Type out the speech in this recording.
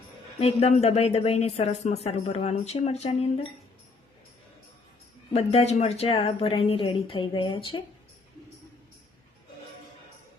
એકદમ દબાઈ દબાઈને સરસ મસાલો ભરવાનો છે મરચાંની અંદર. બધા જ મરચાં ભરાઈને રેડી થઈ ગયા છે.